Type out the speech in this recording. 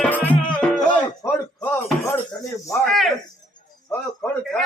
కొడుకు కొడుకు నీ. కొడుకు.